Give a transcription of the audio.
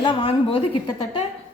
எல்லாம் வாங்கும்போது கிட்டத்தட்ட.